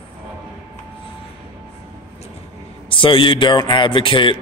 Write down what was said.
So you don't advocate